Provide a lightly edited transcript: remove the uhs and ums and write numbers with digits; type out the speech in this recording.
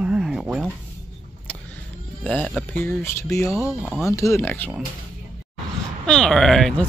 Alright, well, that appears to be all. On to the next one. Alright, let's